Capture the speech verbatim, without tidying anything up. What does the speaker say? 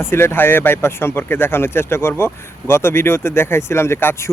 Sylhet highway bypass সম্পর্কে দেখানোর চেষ্টা করব। গত ভিডিওতে দেখাইছিলাম যে কাজ।